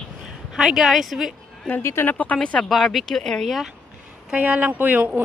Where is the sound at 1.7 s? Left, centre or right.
Left.